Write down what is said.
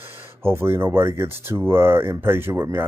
Hopefully nobody gets too impatient with me.